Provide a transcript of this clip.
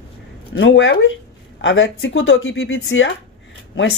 Nou wè wi, avèk ti kouto ki pi piti a, mwen.